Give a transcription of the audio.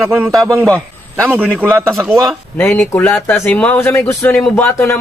Ako yung tabang ba? Naman ko ni kulata sa kuha. Nay ni kulata sa imo, unsa may gusto nimo bato na?